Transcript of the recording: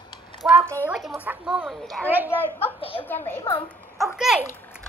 Wow, kỳ quá chị, màu sắc luôn rồi. Mình chơi bóc kẹo trang điểm không? Ok.